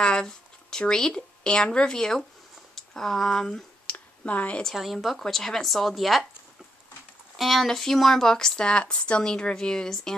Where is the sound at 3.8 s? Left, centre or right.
Left.